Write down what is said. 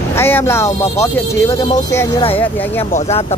Anh em nào mà có thiện chí với cái mẫu xe như này ấy, thì anh em bỏ ra tầm